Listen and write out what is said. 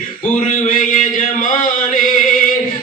குருவே எஜமானே.